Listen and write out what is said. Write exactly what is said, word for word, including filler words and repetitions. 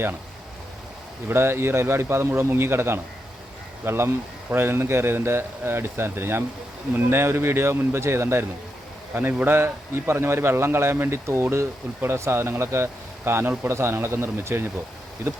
ആണ്. ഇവിടെ ഈ റെയിൽവേ അടിപ്പാത മുഴുവൻ മുങ്ങിക്കിടക്കാണ് വെള്ളം പുഴയിൽ നിന്ന് കയറിയതിന്റെ അടിസ്ഥാനത്തിൽ. ഞാൻ മുന്നേ ഒരു വീഡിയോ മുൻപ് ചെയ്തിട്ടുണ്ടായിരുന്നു. കാരണം ഇവിടെ ഈ പറഞ്ഞ മാതിരി വെള്ളം കളയാൻ വേണ്ടി തോട് ഉൾപ്പെടെ സാധനങ്ങളൊക്കെ, കാന ഉൾപ്പെടെ സാധനങ്ങളൊക്കെ നിർമ്മിച്ചു കഴിഞ്ഞപ്പോൾ ഇത്.